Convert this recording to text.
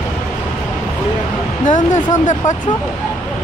¿De dónde son? ¿De Pacho?